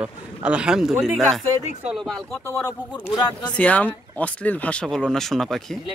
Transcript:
আলহামদুলিল্লাহ। সিয়াম, অশ্লীল ভাষা বলো না সোনা পাখি।